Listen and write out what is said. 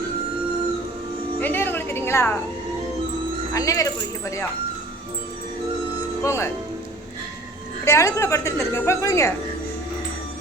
ரெண்டு பேரும் குளிக்கிறீங்களா? அண்ணன் வேற குளிக்க போறியா? போங்க. இப்படி அழுக்குள்ள படுத்துட்டு போய் குளிங்க.